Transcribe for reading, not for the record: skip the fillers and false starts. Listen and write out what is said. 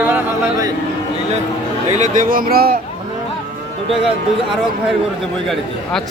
এগুলো দেবো আমরা দুটো, আরো এক ভাইয়ের গরু দেবো ওই গাড়িতে। আচ্ছা।